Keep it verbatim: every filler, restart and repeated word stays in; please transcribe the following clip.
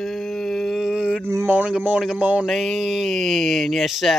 Good morning, good morning, good morning. Yes, sir.